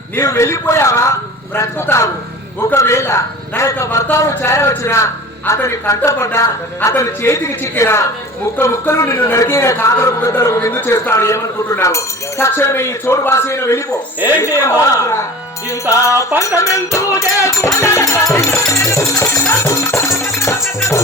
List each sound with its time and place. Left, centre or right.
0.2 s speech: left